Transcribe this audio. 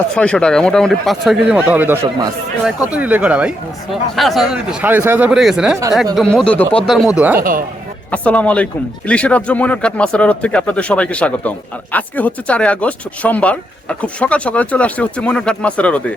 600 টাকা, মোটামুটি 5-6 কেজির মতো হবে দর্শক মাছ। ভাই কত নিলে করা ভাই? 6,500 পড়ে গেছে না? একদম মধু তো, পদ্মার মধু। হ্যাঁ, আসসালামু আলাইকুম। ইলিশের রাজ্য ময়ূরঘাট মাছের আড়ত থেকে আপনাদের সবাইকে স্বাগতম। আর আজকে হচ্ছে 4 আগস্ট সোমবার, আর খুব সকাল সকালে চলে আসছে হচ্ছে ময়ূরঘাট মাছের আড়তে।